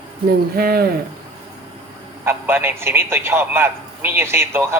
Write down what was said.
15 ครับบัดนี้สิมีตัวชอบมาก มีอยู่สี่ตัวครับ